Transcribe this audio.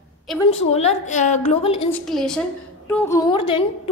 Even solar global installation to more than